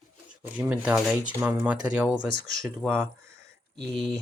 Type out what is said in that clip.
Przechodzimy dalej, gdzie mamy materiałowe skrzydła i